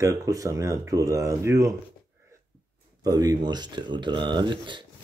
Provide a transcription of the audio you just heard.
Kako sam ja to radio, pa vi možete odraditi.